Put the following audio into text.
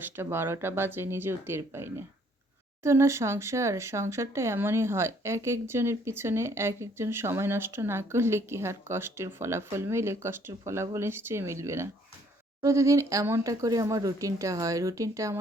10টা 12টা বাজে নিজেও টের পাই না। তো না সংসারটা এমনই হয়, এক একজনের পিছনে এক একজন সময় নষ্ট না করলে কি আর কষ্টের ফলাফল মেলে? কষ্টের ফলাফল নিশ্চয়ই মিলবে না। প্রতিদিন এমনটা করে আমার রুটিনটা হয়, রুটিনটা আমার।